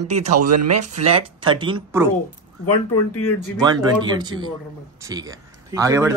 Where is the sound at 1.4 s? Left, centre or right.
Centre.